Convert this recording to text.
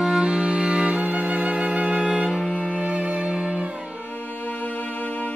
(no speech)